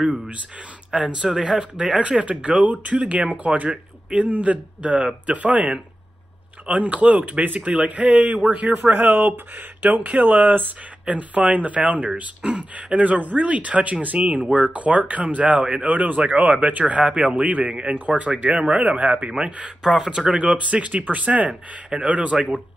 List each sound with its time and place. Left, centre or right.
1.0 s speech: right
6.7 s speech: right
11.1 s speech: right
17.9 s speech: right
19.3 s speech: right
19.8 s speech: centre; by 22.5 s right